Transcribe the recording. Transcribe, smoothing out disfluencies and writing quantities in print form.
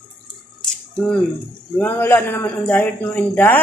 Wala na naman ang diet mo, Inday.